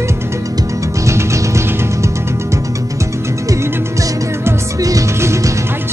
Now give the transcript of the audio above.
In a manner of speaking, I.